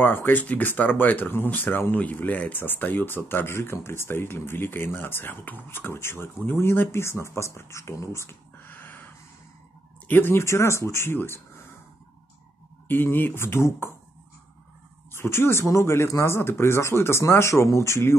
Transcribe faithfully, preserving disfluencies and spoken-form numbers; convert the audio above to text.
В качестве гастарбайтера, но он все равно является, остается таджиком, представителем великой нации. А вот у русского человека, у него не написано в паспорте, что он русский. И это не вчера случилось. И не вдруг. Случилось много лет назад, и произошло это с нашего молчаливого.